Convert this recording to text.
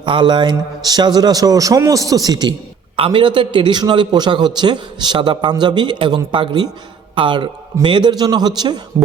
আলাইন, সাজরা সহ সমস্ত সিটি। আমিরাতের ট্রেডিশনালি পোশাক হচ্ছে সাদা পাঞ্জাবি এবং পাগড়ি, আর মেয়েদের জন্য হচ্ছে।